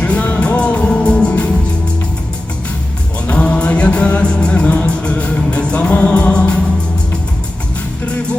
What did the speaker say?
Голубить, вона якась неначе не сама.